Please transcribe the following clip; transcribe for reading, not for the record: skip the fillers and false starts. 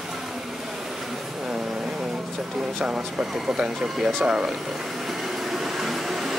Nah, ini jadi sama seperti potensio biasa kalau itu.